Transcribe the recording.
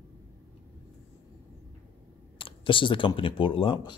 This is the company portal app.